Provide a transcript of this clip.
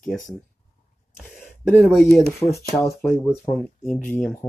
Guessing. But anyway, yeah, the first Child's Play was from MGM.